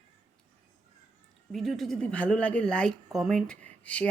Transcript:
ভিডিওটি যদি ভালো লাগে like, comment, share.